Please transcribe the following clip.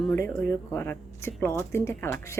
നമ്മുടെ ഒരു കുറച്ച് ക്ലോത്തിന്റെ കളക്ഷൻ.